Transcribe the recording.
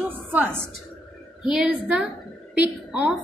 First, here is the pic of